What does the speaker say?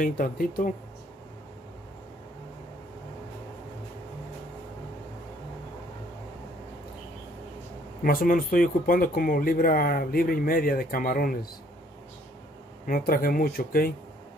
Un tantito. Más o menos estoy ocupando como libra, libra y media de camarones. No traje mucho, ¿ok?